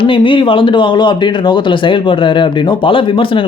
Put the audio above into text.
தன்னை மீறி வளர்ந்துடுவாங்களோ அப்படின்ற நோக்கத்தில் செயல்படுறாரு அப்படின்னு பல விமர்சனங்கள்.